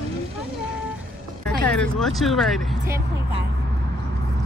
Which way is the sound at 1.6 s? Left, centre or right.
Centre.